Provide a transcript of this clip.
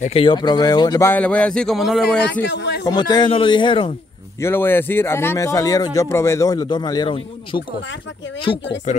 Es que yo probé, le voy a decir como no le voy a decir, como ustedes no lo dijeron. Yo le voy a decir, a mí me salieron, yo probé dos y los dos me salieron chucos. Chucos, pero